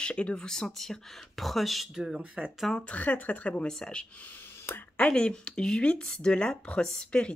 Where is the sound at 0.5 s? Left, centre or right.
Centre.